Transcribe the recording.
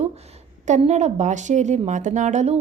ಕನ್ನಡ ಭಾಷೆಯಲ್ಲಿ ಮಾತನಾಡಲು.